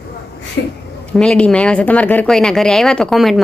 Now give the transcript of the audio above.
મેલડીમાં આવ્યા છે. તમારા ઘર કોઈના ઘરે આવ્યા તો કોમેન્ટમાં.